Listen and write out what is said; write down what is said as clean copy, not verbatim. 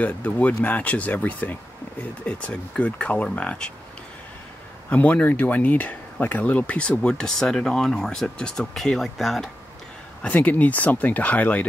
Good. The wood matches everything. It's a good color match. I'm wondering, do I need like a little piece of wood to set it on, or is it just okay like that? I think it needs something to highlight.